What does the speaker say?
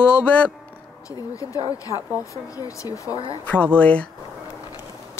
Little bit. Do you think we can throw a cat ball from here too for her? Probably.